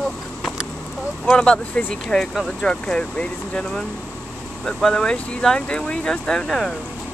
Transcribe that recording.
What about the fizzy Coke, not the drug Coke, ladies and gentlemen? But by the way she's acting, we just don't know.